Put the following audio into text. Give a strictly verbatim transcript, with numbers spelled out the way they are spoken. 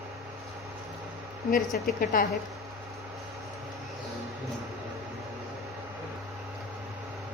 मिरच्या तिखट आहेत.